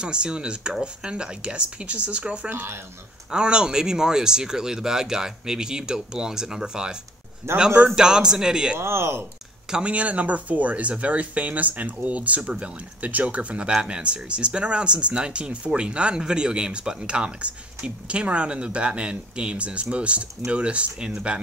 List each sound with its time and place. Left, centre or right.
0.0 s speech: centre
2.5 s speech: right
3.3 s speech: centre
7.5 s speech: right
7.9 s speech: centre
8.7 s speech: right
9.7 s speech: centre